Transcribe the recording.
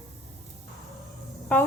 पाहू.